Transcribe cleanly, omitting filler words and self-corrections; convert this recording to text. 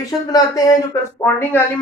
बनाते हैं जो करस्पॉन्डिंग।